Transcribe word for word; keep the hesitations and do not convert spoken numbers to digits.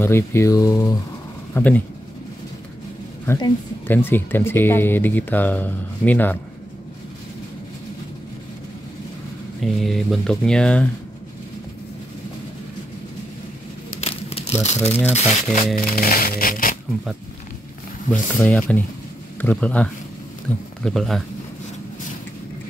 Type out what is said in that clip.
Review apa nih? Hah? Tensi. Tensi, tensi digital, digital Minar. Ini bentuknya, baterainya pakai empat baterai apa nih? Triple A. Tuh, triple A.